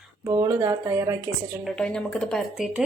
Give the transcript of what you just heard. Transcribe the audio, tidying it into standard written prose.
Ball ഇതാ തയ്യാറാക്കി വെച്ചിട്ടുണ്ട് കേട്ടോ. ഇനി നമുക്കിത് പരത്തിയിട്ട്.